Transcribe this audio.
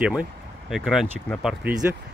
Темой. Экранчик на портризе.